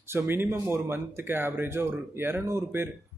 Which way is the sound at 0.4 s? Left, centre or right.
Right.